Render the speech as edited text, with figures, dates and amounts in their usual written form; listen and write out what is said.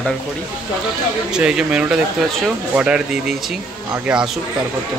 Order করি। তো এই যে মেনুটা দেখতে পাচ্ছ, অর্ডার দিয়ে দিয়েছি, আগে আসুক তারপর।